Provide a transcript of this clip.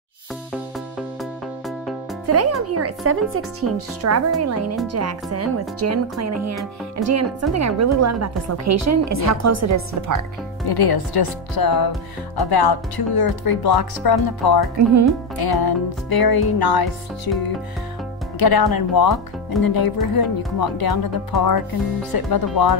Today I'm here at 716 Strawberry Lane in Jackson with Jan McClanahan. And Jan, something I really love about this location is how close it is to the park. It is just about 2 or 3 blocks from the park. And it's very nice to get out and walk in the neighborhood. And you can walk down to the park and sit by the water.